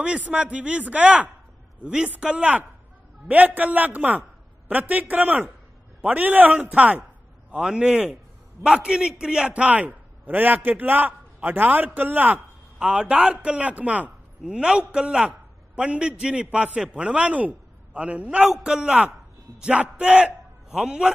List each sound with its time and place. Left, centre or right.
0.0 s a man's voice: centre
12.7 s a man's voice: centre
18.5 s a man's voice: centre